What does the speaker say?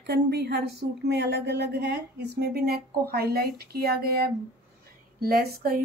लटकन भी हर सूट में अलग अलग है। इसमें भी नेक को हाईलाइट किया गया है, लेस का।